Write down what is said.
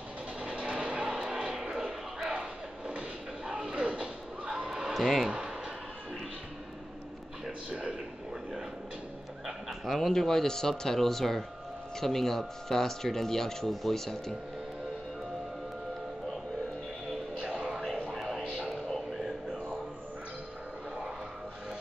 Dang. Freak. Can't say I didn't warn you. I wonder why the subtitles are coming up faster than the actual voice acting. Oh man. Oh man, no.